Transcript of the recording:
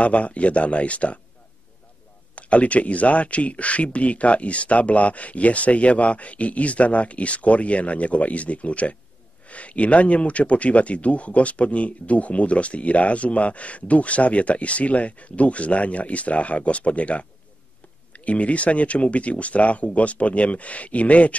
Glava 11. Ali će izaći šibljika iz stabla Jesejeva i izdanak iz korijena njegova izniknuće. I na njemu će počivati duh Gospodnji, duh mudrosti i razuma, duh savjeta i sile, duh znanja i straha Gospodnjega. I mirisanje će mu biti u strahu Gospodnjem i neće